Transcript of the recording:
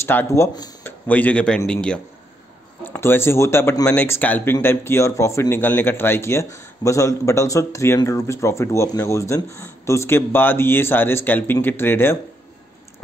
Start हुआ वही जगह पे एंडिंग किया। तो ऐसे होता है, बट मैंने एक स्कैल्पिंग टाइप किया और प्रॉफिट निकालने का ट्राई किया बस, but also 300 rupees profit हुआ अपने को उस दिन। तो उसके बाद ये सारे स्कैल्पिंग के ट्रेड है।